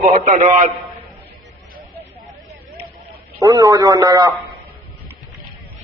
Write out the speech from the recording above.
बहुत धन्यवाद उन नौजवानों का।